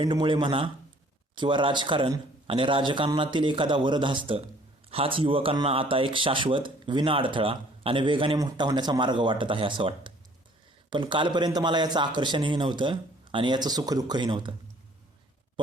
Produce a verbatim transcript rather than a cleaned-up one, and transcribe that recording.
ट्रेंडमुळे म्हणा किंवा राजकारण आणि राजकारणातील एखादा वरदहस्त हाच युवकांना आता एक शाश्वत, विना अडथळा आणि वेगाने मोठा होण्याचा मार्ग वाटत आहे असं वाटतं. पण कालपर्यंत मला याचं आकर्षणही नव्हतं आणि याचं सुखदुःखही नव्हतं.